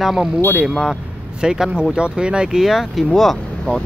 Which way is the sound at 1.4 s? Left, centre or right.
Centre.